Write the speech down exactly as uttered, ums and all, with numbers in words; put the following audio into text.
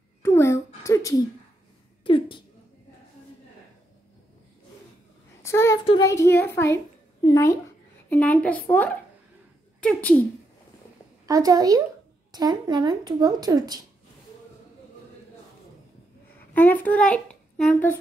twelve, thirteen, thirteen. So I have to write here five, nine, and nine plus four, thirteen. I'll tell you ten, eleven, twelve, thirteen. And I have to write nine plus